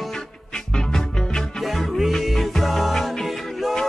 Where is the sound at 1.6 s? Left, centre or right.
Centre.